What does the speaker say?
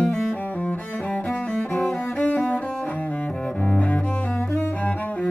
(no speech)